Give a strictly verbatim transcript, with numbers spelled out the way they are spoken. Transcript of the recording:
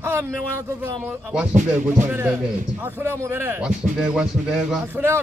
A mme wa tlo tloga mo- Wahluleka ukuthi angibelethe. A hloleha mo beletha. Wahluleka, wahluleka. A hloleha.